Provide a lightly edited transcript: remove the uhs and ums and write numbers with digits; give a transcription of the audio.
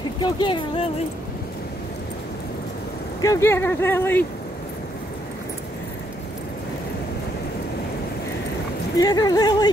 Go get her, Lily. Go get her, Lily. Get her, Lily.